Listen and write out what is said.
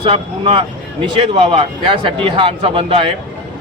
पूर्ण निषेध व्हावा त्यासाठी हा आमचा बंद आहे.